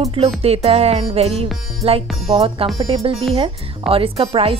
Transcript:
Look देता है and very like बहुत कंफर्टेबल भी है। और इसका प्राइस